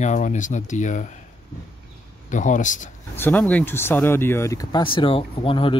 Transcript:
Iron is not the hottest. So now I'm going to solder the capacitor 100